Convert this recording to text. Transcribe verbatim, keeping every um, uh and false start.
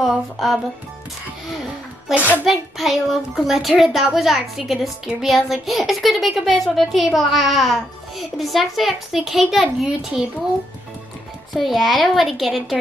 Of um like a big pile of glitter, and that was actually gonna scare me. I was like, it's gonna make a mess on the table. Ah! And it's actually actually kind of a new table. So yeah, I don't want to get it dirty.